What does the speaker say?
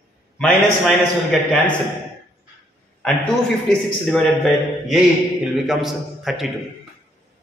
Minus minus will get cancelled. And 256 divided by 8 will become 32.